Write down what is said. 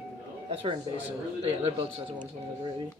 That's for invasive. Yeah, they're both sets of 120 over 80.